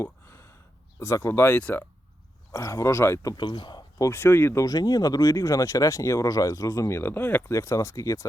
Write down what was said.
Закладається врожай. Тобто по всій довжині на другий рік вже на черешні є врожай. Зрозуміло, да? Як це, наскільки це.